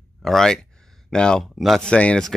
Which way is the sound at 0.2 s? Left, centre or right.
Centre.